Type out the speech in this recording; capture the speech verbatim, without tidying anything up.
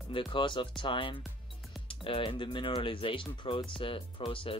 In the course of time, uh, in the mineralization process, process.